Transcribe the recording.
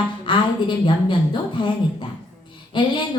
아이들의 면면도 다양했다.